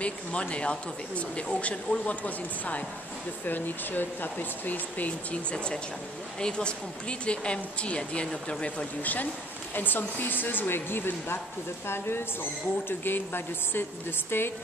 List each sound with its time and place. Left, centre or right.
0.0 s speech: centre; by 11.3 s left
12.8 s speech: left